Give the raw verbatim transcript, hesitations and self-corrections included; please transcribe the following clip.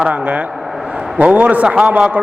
வராங்க. ஒவ்வொரு சஹாபாக்களும்.